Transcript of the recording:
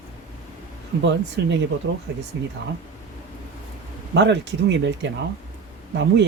한번 설명해 보도록 하겠습니다. 말을 기둥에 맬 때나 나무에